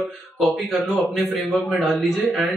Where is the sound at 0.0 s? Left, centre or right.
Centre.